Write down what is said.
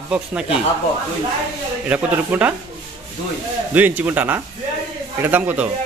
Box নাকি? এটা কত মোটা? 2 ইঞ্চি মোটা না? এটার দাম কত?